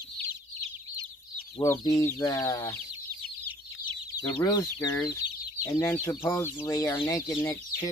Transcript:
will be the roosters, and then supposedly our Nakedneck